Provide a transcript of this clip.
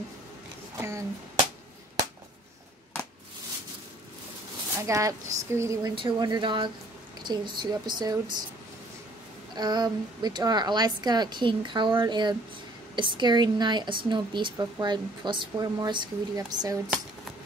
And I got Scooby-Doo Winter Wonderdog, contains 2 episodes, which are Alaska King Coward and A Scary Night, A Snow Beast Before, plus 4 more Scooby-Doo episodes.